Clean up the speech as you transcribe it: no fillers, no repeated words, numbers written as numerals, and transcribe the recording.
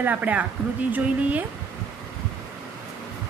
આપણે આકૃતિ જોઈ લઈએ.